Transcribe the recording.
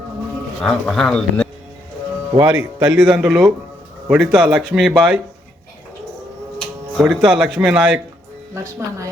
వారి తల్లిదండ్రులు వడితా లక్ష్మీబాయ్, వడితా లక్ష్మీనాయక్.